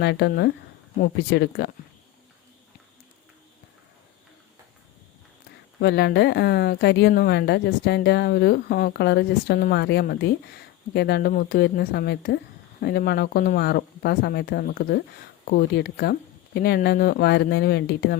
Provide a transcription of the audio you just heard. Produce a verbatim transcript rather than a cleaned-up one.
നന്നായിട്ടൊന്ന് മൂപ്പിച്ചെടുക്കുക. വല്ലാണ്ട് കരിയൊന്നും വേണ്ട, ജസ്റ്റ് അതിന്റെ ആ ഒരു കളറ് ജസ്റ്റ് ഒന്ന് മാറിയാൽ മതി. ഏതാണ്ട് മൂത്ത് വരുന്ന സമയത്ത് അതിന്റെ മണമൊക്കെ ഒന്ന് മാറും. അപ്പോൾ ആ സമയത്ത് നമുക്കിത് കോരിയെടുക്കാം. പിന്നെ എണ്ണ ഒന്ന് വാരുന്നതിന് വേണ്ടിയിട്ട്.